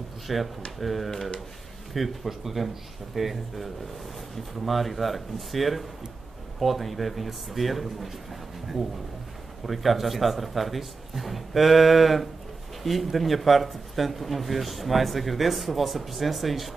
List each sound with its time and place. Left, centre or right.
0.3 s speech: centre
9.7 s speech: centre